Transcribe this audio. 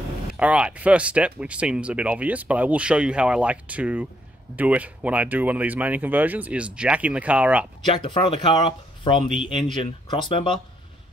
Alright, first step, which seems a bit obvious, but I will show you how I like to do it when I do one of these manual conversions, is jacking the car up. Jack the front of the car up from the engine crossmember.